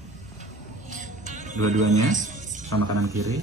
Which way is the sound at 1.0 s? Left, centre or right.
Right.